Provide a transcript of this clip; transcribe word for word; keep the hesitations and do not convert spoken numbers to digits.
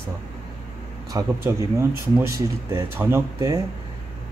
그래서 가급적이면 주무실 때, 저녁 때.